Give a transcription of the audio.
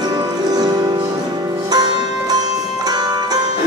(no speech)